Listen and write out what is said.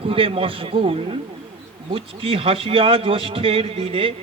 ঠাকুরে মশগুল, মুচকি হাসিয়া জ্যৈষ্ঠের দিনে।